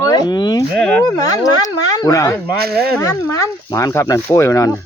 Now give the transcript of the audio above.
โอ้ย หมาน หมาน หมาน พู้นน่ะ หมานเลย หมาน หมาน หมานครับ นั่นโก้ยนั่น